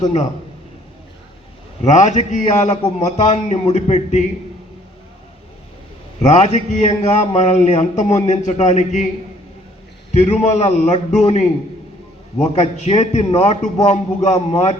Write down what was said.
రాజకీయాలకు మతాన్ని ముడిపెట్టి రాజకీయంగా మనల్ని అంతమొందించటానికి తిరుమల లడ్డూని ఒక చేతి నాటు బాంబుగా మార్చి.